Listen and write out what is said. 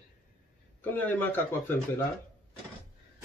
Kounye a e makak w ap fè m fè la?